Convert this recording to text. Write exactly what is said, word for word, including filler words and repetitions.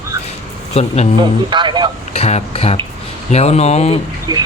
ส่วนนั้น โค้งสุดท้ายแล้ว ครับครับ แล้วน้อง